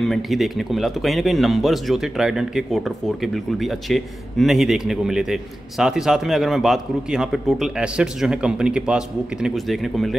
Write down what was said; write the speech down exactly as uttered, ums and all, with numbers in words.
ही देखने को मिला। तो कहीं ना कहीं नंबर्स जो थे ट्राइडेंट के क्वार्टर फोर के बिल्कुल भी अच्छे नहीं देखने को मिले थे। साथ ही साथ में अगर मैं बात करूँ कि यहाँ पे टोटल एसेट्स जो हैं कंपनी के पास वो कितने कुछ देखने को मिल रहे हैं।